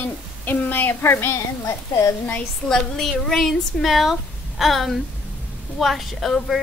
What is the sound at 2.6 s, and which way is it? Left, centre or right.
Speech, centre.